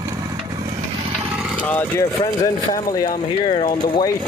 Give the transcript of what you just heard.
Dear friends and family, I'm here on the way.